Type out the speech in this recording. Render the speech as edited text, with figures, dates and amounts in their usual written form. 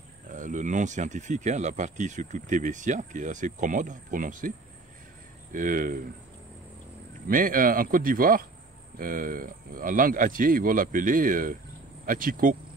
Le nom scientifique, hein, la partie surtout Thevetia, qui est assez commode à prononcer. Mais en Côte d'Ivoire, en langue attié, ils vont l'appeler Achiko.